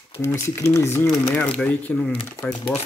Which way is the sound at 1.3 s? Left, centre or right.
Centre.